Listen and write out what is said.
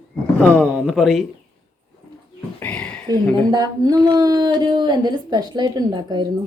ആ, ഒന്ന് പറയ്. പിന്നെന്താ, ഇന്നും ഒരു എന്തെങ്കിലും സ്പെഷ്യലായിട്ട് ഉണ്ടാക്കായിരുന്നു.